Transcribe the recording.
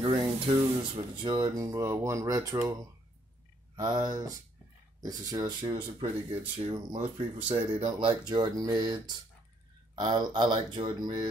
Green 2s with the Jordan 1 Retro Highs. This is your shoe. It's a pretty good shoe. Most people say they don't like Jordan mids. I like Jordan mids.